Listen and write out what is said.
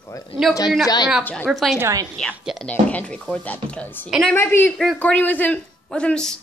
Nope, we're not. We're playing Giant. Yeah. Yeah, and I can't record that because. And I might be recording with him.